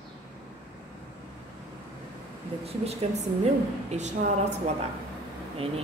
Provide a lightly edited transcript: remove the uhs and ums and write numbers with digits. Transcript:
داكشي باش كنسميوه إشارة وضع، يعني.